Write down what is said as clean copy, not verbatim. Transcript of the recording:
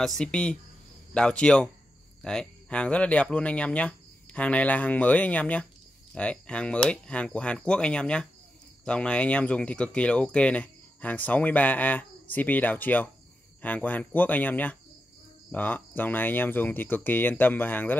CP đảo chiều. Đấy, hàng rất là đẹp luôn anh em nhé. Hàng này là hàng mới anh em nhé. Đấy, hàng mới, hàng của Hàn Quốc anh em nhé. Dòng này anh em dùng thì cực kỳ là ok này. Hàng 63A CP đảo chiều, hàng của Hàn Quốc anh em nhé. Đó, dòng này anh em dùng thì cực kỳ yên tâm và hàng rất là